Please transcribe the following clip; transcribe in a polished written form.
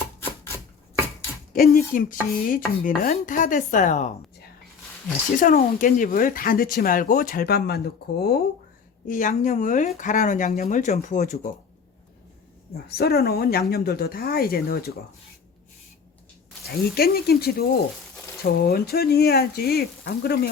깻잎김치 준비는 다 됐어요. 자, 씻어놓은 깻잎을 다 넣지 말고 절반만 넣고 이 양념을 갈아놓은 양념을 좀 부어주고 썰어놓은 양념들도 다 이제 넣어주고, 자, 이 깻잎김치도 천천히 해야지 안 그러면.